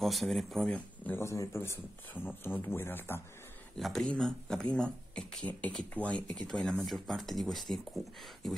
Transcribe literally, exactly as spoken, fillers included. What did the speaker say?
Cose vere e proprie, le cose vere e proprie sono, sono, sono due in realtà. La prima, la prima è che, è che tu hai, è che tu hai la maggior parte di questi, di questi.